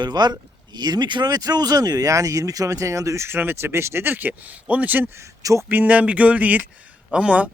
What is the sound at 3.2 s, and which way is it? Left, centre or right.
Speech, right.